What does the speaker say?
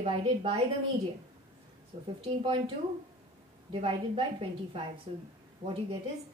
Divided by the median. So 15.2 divided by 25. So what you get is